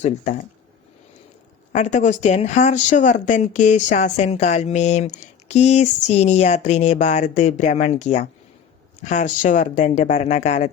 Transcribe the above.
സുൽത്താൻ. അടുത്ത question, Harshvardhan K ശാസൻ കാൽ മേം keys ചീനി യാത്രി ने ഭാരത് ഭ്രമൺ കിയ? ഹർഷവർദ്ധന്റെ ഭരണകാലത്ത്.